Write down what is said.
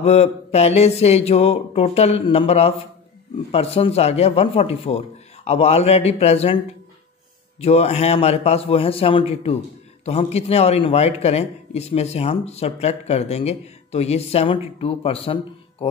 अब पहले से जो total number of persons आ गया 144। अब ऑलरेडी प्रेजेंट जो हैं हमारे पास वो हैं 72, तो हम कितने और इनवाइट करें, इसमें से हम सब्ट्रैक्ट कर देंगे, तो ये 72 पर्सन को।